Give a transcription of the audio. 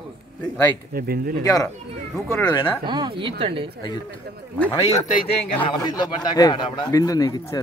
Right. ఇంకెవరు? నువ్వు కుర్రాడువేనా? Youth అండి. యూత్. మనమే యూత్ అయితే ఇంకా 40లో పడ్డాక ఆడవడా? బిందు నీకు ఇచ్చారు.